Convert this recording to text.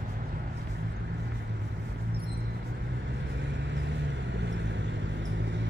(no speech)